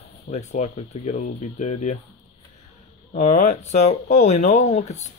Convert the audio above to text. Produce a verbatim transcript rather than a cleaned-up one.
Less likely to get a little bit dirtier. Alright, so all in all, look, it's